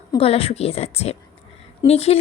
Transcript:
গলা শুকিয়ে যাচ্ছে। নিখিল।